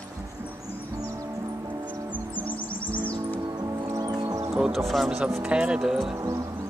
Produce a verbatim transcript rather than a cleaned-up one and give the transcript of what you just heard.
Coat of Arms of Canada.